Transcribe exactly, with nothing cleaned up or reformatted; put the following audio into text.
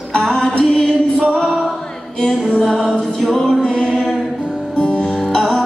I didn't fall in love with your hair. I